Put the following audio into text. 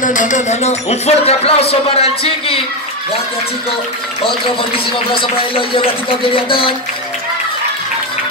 No, no, no, no, no. Un fuerte aplauso para el Chiqui. Gracias, chicos. Otro fortísimo aplauso para Eloy Geográfico Leviatán.